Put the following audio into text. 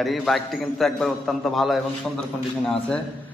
বাইকটি কিন্তু একবার অত্যন্ত ভালো এবং সুন্দর কন্ডিশনে আছে।